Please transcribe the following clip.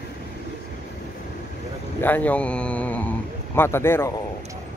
Yan yung Matadero.